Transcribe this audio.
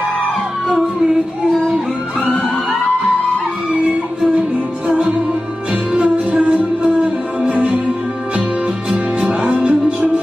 꽃잎이 날리다 흩날리다 날 타는 바람에 마음은 좀.